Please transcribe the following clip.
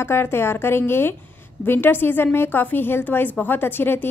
कर तैयार करेंगे। विंटर सीज़न में coffee health wise बहुत अच्छी रहती।